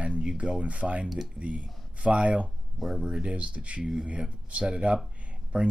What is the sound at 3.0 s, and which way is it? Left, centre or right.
Speech, right.